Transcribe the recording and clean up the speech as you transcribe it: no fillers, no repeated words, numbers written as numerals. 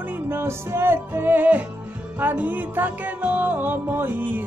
に乗せてありだけの思い。